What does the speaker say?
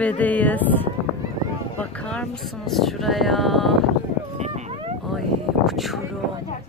Zirvedeyiz. Bakar mısınız şuraya? Ay uçurum.